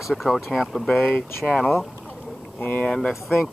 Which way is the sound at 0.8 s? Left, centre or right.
Left.